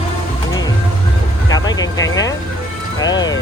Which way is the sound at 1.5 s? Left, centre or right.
Centre.